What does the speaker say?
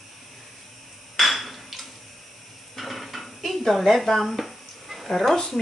I dolewam